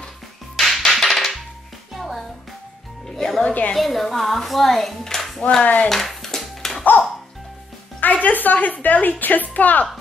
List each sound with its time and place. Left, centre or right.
0.6 s music: centre
3.1 s speech: centre
5.6 s speech: left
5.9 s music: centre
8.0 s a woman's voice: left